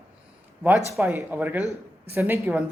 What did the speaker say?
வாஜ்பாய் அவர்கள் சென்னைக்கு வந்து.